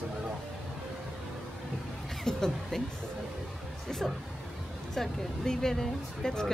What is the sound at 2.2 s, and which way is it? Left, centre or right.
Speech, centre.